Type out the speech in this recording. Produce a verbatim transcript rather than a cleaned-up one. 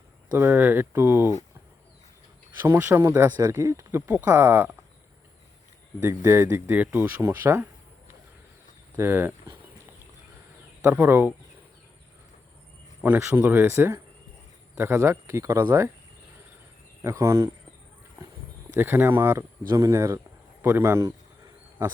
তবে একটু সমস্যার মধ্যে আছে আর কি, একটু পোকা দিক দিয়ে দিক দিয়ে একটু সমস্যা। তে তারপরেও অনেক সুন্দর হয়েছে। দেখা যাক কি করা যায়। এখন এখানে আমার জমিনের পরিমাণ।